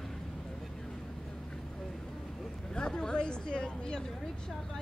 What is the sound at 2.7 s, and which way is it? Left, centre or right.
Speech, left.